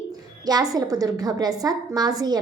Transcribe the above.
యాసలపు దుర్గాప్రసాద్, మాజీ